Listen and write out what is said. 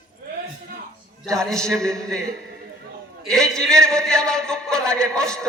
জানিস বৃন্দে, এই জীবের প্রতি আমার দুঃখ লাগে, কষ্ট।